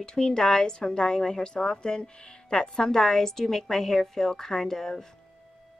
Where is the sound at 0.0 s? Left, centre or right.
Centre.